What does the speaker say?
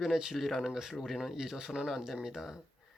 진리라는 것을 우리는 잊어서는 안 됩니다.